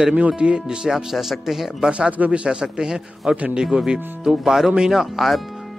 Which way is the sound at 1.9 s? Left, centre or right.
Right.